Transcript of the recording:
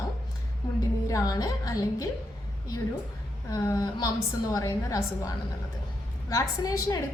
മുണ്ടിനീരാണ് അല്ലെങ്കിൽ ഈ ഒരു മംസ് എന്ന് പറയുന്ന ഒരു അസുഖമാണെന്നുള്ളത്. വാക്സിനേഷൻ.